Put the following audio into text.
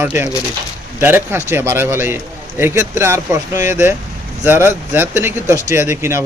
টিঁয়া গরি, ডাইরেক্ট 5 টিঁয়া বাড়াই ফেলাইয়ে। এই ক্ষেত্রে আঁর প্রশ্ন অইয়ে দে, যারা যেত্তে নাকি 10 টিঁয়া দি কিনা।